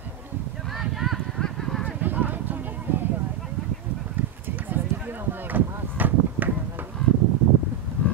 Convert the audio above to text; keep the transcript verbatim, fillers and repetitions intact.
Galicia non é máis.